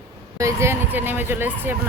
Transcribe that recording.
এই যে নিচে নেমে চলে এসেছি। এখন।